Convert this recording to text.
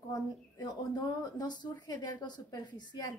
O no surge de algo superficial.